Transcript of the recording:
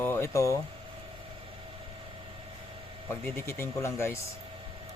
So ito, pagdidikitin ko lang guys.